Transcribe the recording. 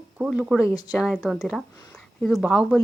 ಕೂದಲು ಕೂಡ ಎಷ್ಟು ಚೆನ್ನಾಗಿತ್ತು ಅಂತೀರಾ. ಇದು ಬಾಹುಬಲಿ.